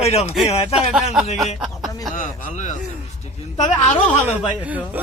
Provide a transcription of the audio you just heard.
ওই রকমই হয়, তাই না দেখি। হ্যাঁ, ভালোই আছে মিষ্টি কিন্তু। তবে আরো ভালো ভাই একটু।